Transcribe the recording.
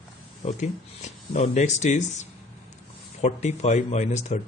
Okay, now next is 45 minus 30.